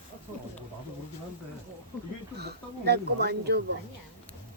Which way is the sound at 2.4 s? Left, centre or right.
Right.